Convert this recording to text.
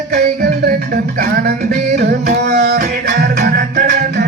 கைகள் ரெண்டும் காணந்தீருமோ.